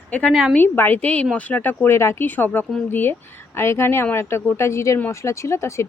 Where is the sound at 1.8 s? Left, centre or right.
Left.